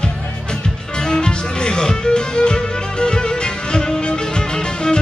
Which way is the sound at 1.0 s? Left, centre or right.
Left.